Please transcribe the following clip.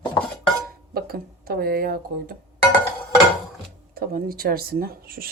Bakın tavaya yağ koydum. Tavanın içerisine şu